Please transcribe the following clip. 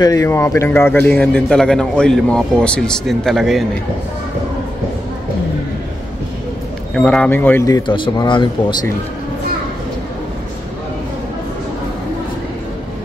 Yung mga pinanggagalingan din talaga ng oil, yung mga fossils din talaga yan eh. Eh maraming oil dito, so maraming fossil.